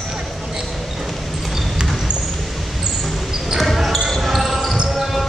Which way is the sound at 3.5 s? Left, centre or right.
Centre.